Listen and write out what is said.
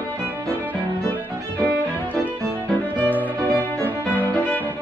(no speech)